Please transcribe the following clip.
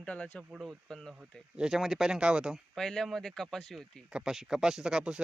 क्विंटलाच्या पुढं उत्पन्न होते. याच्यामध्ये पहिल्यांदा काय होतं? पहिल्यामध्ये कपाशी होती. कपाशीचा कापूस.